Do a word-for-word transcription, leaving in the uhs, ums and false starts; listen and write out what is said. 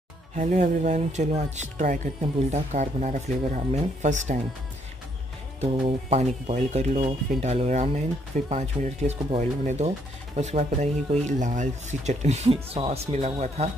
Hello everyone, चलो आज try करते हैं Buldak carbonara flavour ramen first time. तो पानी को बॉईल कर लो, फिर डालो रामेन, फिर पाँच मिनट के लिए इसको बॉईल होने दो। उसके बाद पता नहीं कोई लाल सी चटनी सॉस मिला हुआ था।